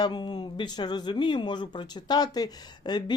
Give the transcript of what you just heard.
Більше розумію, можу прочитати.